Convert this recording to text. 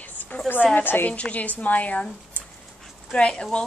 This is where I've introduced my great wall.